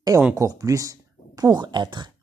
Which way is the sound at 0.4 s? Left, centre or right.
Right.